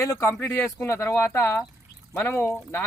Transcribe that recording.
Complete చేసుకున్న తర్వాత మనము.